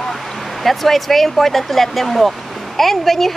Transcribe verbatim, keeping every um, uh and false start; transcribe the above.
That's why it's very important to let them walk. And when you